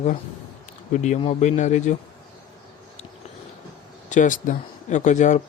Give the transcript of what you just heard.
વિડીયોમાં બન્યા રહેજો. જસદણ 1000.